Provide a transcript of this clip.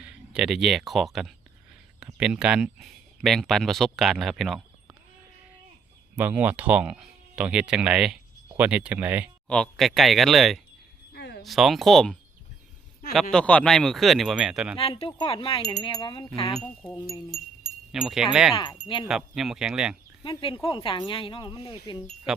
จะได้แยกคอกกัน ก็เป็นการแบ่งปันประสบการณ์นะครับพี่น้อง ว่างัวท้องต้องเฮ็ดจั่งใด ควรเฮ็ดจั่งใด ออกใกล้ๆ กันเลย เออ สองโคม กับตัวคลอดใหม่มื้อคืนนี่บ่แม่ตัวนั้น นั่นตัวคลอดใหม่นั่นแม่ว่ามันขาโค้งๆ นี่ ยังบ่แข็งแรง ขาซ้ายแม่นบ่ ครับ ยังบ่แข็งแรง มันเป็นโครงสร้างใหญ่เนาะ มันเลยเป็น ครับ